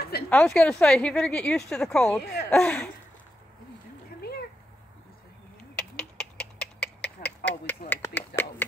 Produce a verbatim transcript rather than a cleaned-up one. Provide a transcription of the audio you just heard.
I was gonna say, he better get used to the cold. Yeah. Come here. I've always loved big dogs.